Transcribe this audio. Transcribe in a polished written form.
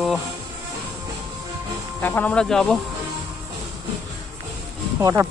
তো এখন আমরা যাব ওয়াটার।